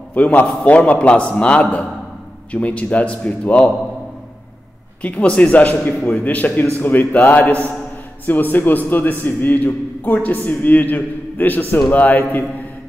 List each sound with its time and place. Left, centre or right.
0.1 s a man's voice: left
5.0 s a man's voice: left